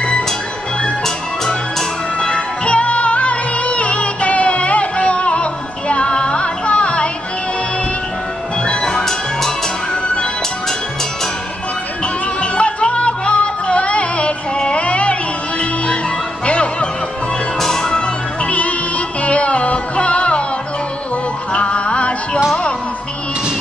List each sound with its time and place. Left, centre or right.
0.8 s music: centre
2.1 s music: left
8.6 s music: left
12.4 s music: left
17.6 s music: centre
18.5 s music: left
21.5 s music: left